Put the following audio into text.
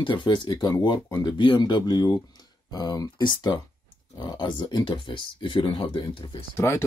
Interface, it can work on the BMW Istar as the interface if you don't have the interface. Try to